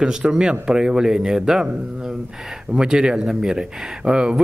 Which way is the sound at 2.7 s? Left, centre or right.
Centre.